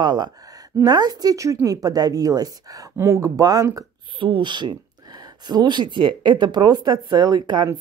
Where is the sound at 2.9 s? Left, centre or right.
Right.